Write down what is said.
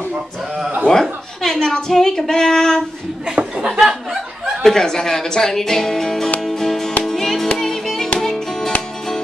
What? And then I'll take a bath. Because I have a tiny dick. It's an itty bitty prick.